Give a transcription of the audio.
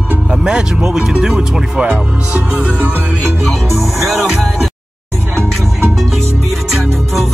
Imagine what we can do in 24 hours. Girl, don't hide the you should be the type to prove.